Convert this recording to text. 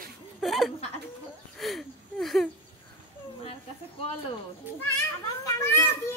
মার কাছে কলস।